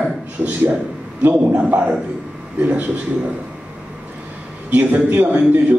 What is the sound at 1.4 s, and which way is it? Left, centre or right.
A man's voice, right.